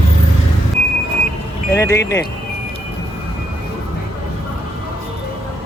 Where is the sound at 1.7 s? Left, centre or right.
Centre.